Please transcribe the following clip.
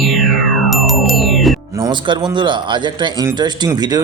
নমস্কার বন্ধুরা, আজ একটা ইন্টারেস্টিং ভিডিও।